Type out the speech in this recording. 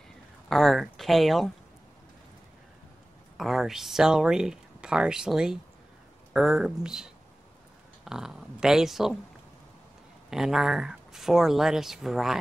Our kale, our celery, parsley, herbs, basil, and our 4 lettuce varieties.